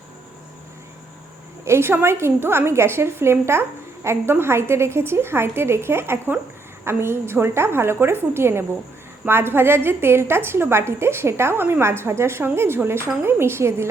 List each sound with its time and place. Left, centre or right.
1.6 s a woman's voice: right